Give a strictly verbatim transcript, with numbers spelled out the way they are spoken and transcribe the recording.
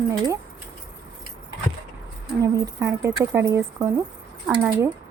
ఉన్నాయి. వీటి కాడికైతే కడిగేసుకొని అలాగే.